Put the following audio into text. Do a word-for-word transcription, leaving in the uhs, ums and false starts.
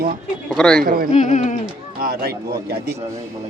ఒకరో. Right, okay, అది.